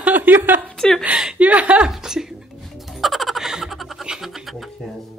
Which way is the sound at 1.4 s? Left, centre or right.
Right.